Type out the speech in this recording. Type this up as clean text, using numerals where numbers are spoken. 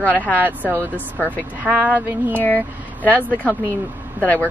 Got a hat, so this is perfect to have in here. It has the company that I work